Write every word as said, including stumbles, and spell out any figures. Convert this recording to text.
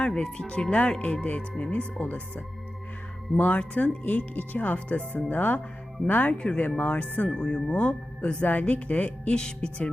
Ve fikirler elde etmemiz olası. Mart'ın ilk iki haftasında Merkür ve Mars'ın uyumu özellikle iş bitirme